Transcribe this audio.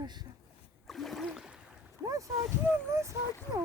Lan sakin ol lan, sakin ol.